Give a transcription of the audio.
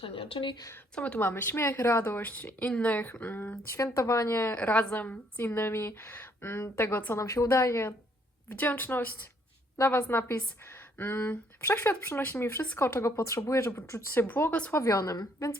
Czyli co my tu mamy? Śmiech, radość innych, świętowanie razem z innymi, tego, co nam się udaje, wdzięczność. Dla Was napis. Wszechświat przynosi mi wszystko, czego potrzebuję, żeby czuć się błogosławionym. Więc